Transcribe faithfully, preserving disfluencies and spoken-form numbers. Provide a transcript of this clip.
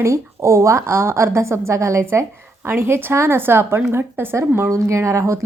आणि ओवा अर्धा चमचा घालायचा आहे आणि हे छान असं आपण घट्टसर मळून घेणार आहोत.